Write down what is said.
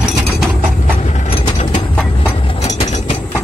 (no speech)